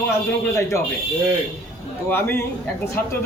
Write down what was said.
আন্দোলন করে যাইতে হবে। তো আমি একজন ছাত্র।